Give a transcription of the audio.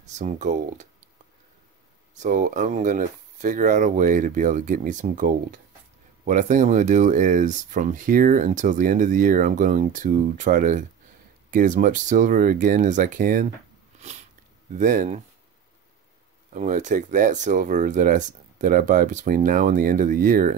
some gold. So I'm going to figure out a way to be able to get me some gold. What I think I'm going to do is from here until the end of the year, I'm going to try to get as much silver again as I can. Then I'm going to take that silver that I buy between now and the end of the year.